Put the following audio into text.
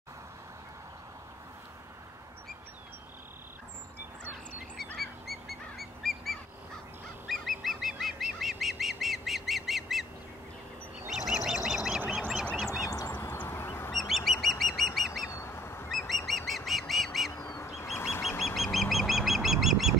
(no speech)